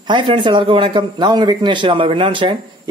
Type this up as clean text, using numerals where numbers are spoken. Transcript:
Hi friends, எல்லாருக்கும் வணக்கம். நான் உங்க விக்னேஷ், நம்ம வின்னான் ஷைன்.